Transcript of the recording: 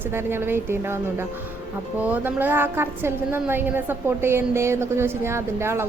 നേരം ഞങ്ങൾ വെയിറ്റ് ചെയ്യേണ്ട വന്നുണ്ടോ. അപ്പോൾ നമ്മൾ ആ കരച്ചലിന് നന്നായി ഇങ്ങനെ സപ്പോർട്ട് ചെയ്യണ്ടേ എന്നൊക്കെ ചോദിച്ചു കഴിഞ്ഞാൽ അതിന്റെ അളവ്.